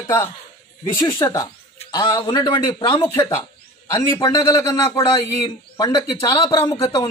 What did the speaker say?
విశిష్టత, ఆ ఉన్నటువంటి ప్రాముఖ్యత అన్ని పండగల కన్నా కూడా ఈ పండగకి చాలా ప్రాముఖ్యత ఉంది.